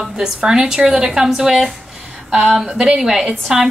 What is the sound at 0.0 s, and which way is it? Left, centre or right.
A woman's voice, centre.